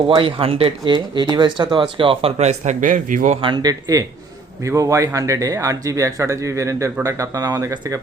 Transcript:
Y100a, এই ডিভাইসটা তো আজকে অফার প্রাইস থাকবে। Vivo 100a, Vivo Y100a, 8 GB 128 GB ভেরিয়েন্টের প্রোডাক্ট আপনারা আমাদের কাছ থেকে।